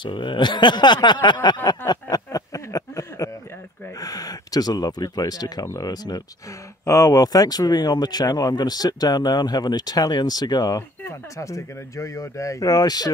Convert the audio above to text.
Yeah, it's great, isn't it? It is a lovely place to come, though, isn't it? Yeah. Oh, well, thanks for being on the channel. I'm going to sit down now and have an Italian cigar. Fantastic, and enjoy your day. Yeah, I sure.